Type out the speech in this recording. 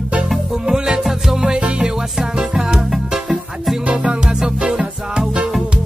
Kumuletsa zomwe iye wasankha, adzingopanga zofuna zawo.